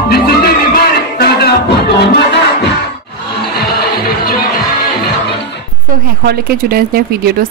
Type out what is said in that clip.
চ' শেষলৈকে যোনে যোনে ভিডিঅ'টো।